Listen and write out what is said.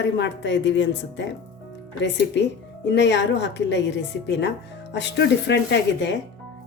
ಮಾಡ್ತಾ ಇದ್ದೀವಿ ಅನಿಸುತ್ತೆ ರೆಸಿಪಿ. ಇನ್ನು ಯಾರೂ ಹಾಕಿಲ್ಲ ಈ ರೆಸಿಪಿನ, ಅಷ್ಟು ಡಿಫ್ರೆಂಟಾಗಿದೆ.